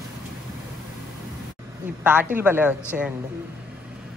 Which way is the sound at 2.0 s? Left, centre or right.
Centre.